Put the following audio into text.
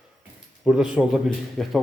Burada solda bir yataq.